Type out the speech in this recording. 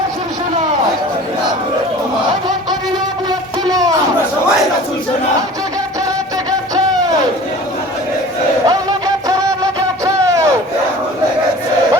সেনা। সবাই রাসূল সেনা। জেগেছে, জেগেছে, লেগেছে, লেগেছে।